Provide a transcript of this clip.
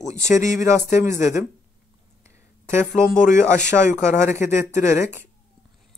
İçeriği biraz temizledim. Teflon boruyu aşağı yukarı hareket ettirerek.